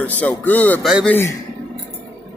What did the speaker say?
So good, baby.